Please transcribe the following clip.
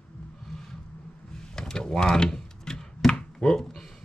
I've got one. Whoa.